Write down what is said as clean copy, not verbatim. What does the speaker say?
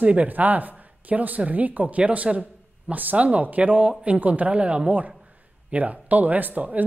Libertad, quiero ser rico, quiero ser más sano, quiero encontrar el amor. Mira, todo esto es